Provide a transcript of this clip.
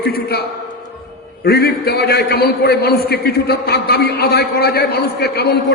কিছুটা রিলিফ দেওয়া যায়, কেমন করে মানুষকে কিছুটা তার দাবি আদায় করা যায়, মানুষকে কেমন করে।